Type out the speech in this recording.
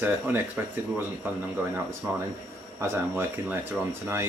Unexpected, we wasn't planning on going out this morning, as I'm working later on tonight.